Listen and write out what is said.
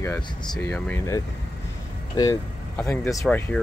You guys can see, I mean, I think this right here